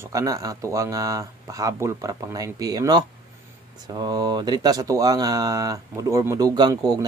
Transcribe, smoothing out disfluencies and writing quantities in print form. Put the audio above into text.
So kana ang tuwa nga pahabol para pang 9 PM, no. So dirita sa tuwa nga muduor mudugang ko og.